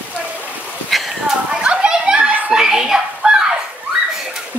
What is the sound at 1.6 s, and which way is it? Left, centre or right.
Children playing, centre.